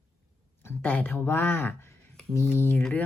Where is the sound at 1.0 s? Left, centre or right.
Left.